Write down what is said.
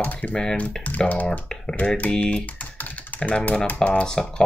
Document dot ready, and I'm gonna pass a